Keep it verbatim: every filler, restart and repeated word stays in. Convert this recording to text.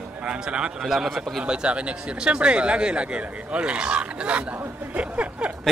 Maraming salamat. Maraming Salamat sa pag-invite sa akin next year. Siyempre, lagi, lagi, lagi. Always.